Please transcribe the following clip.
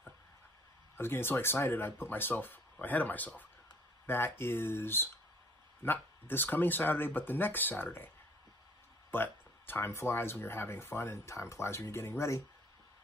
I was getting so excited, I put myself ahead of myself. That is not this coming Saturday, but the next Saturday. But time flies when you're having fun, and time flies when you're getting ready.